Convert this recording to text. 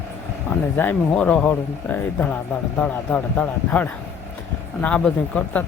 અને જામ્યું હો રહોડું, એ ધડા ધડ ધડા ધડ ધડા ધડ અને આ બધું કરતા.